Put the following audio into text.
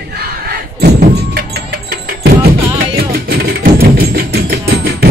Wow, kaayo.